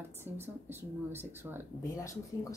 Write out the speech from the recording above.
Bart Simpson es un 9 sexual. Bella es un 5.